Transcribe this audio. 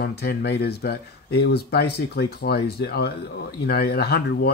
On 10 meters, but it was basically closed. You know, at 100 watt.